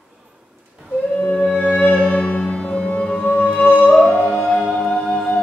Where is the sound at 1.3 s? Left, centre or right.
Centre.